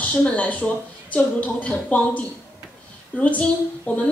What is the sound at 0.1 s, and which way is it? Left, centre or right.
A woman's voice, centre.